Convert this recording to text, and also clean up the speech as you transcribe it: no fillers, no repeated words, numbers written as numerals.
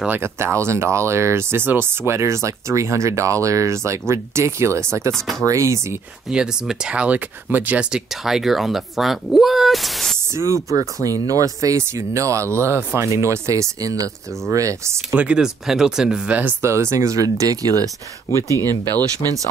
They're like $1,000. This little sweater's like $300. Like ridiculous. Like that's crazy. Then you have this metallic majestic tiger on the front. What? Super clean. North Face, you know I love finding North Face in the thrifts. Look at this Pendleton vest though. This thing is ridiculous with the embellishments.